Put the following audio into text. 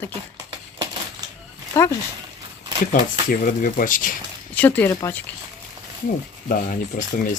Таких. Так же ж? 15 евро две пачки. Чотири пачки. Ну, да, они просто вместе.